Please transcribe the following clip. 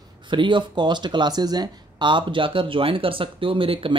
Free of cost classes हैं, आप जाकर ज्वाइन कर सकते हो। मेरे।